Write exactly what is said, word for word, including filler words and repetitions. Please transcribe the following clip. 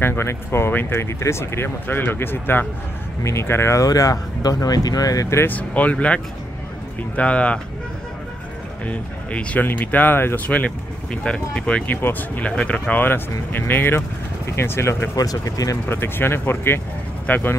Acá en Conexpo veinte veintitrés y quería mostrarles lo que es esta mini cargadora doscientos noventa y nueve D tres All Black, pintada en edición limitada. Ellos suelen pintar este tipo de equipos y las retroexcavadoras en, en negro. Fíjense los refuerzos que tienen, protecciones, porque está con